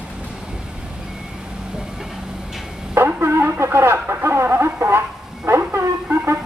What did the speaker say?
お急ぎのところ恐れ入りますが、電車を通過。